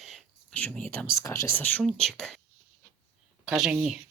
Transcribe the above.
Що мені там скаже Сашунчик? Каже, ні.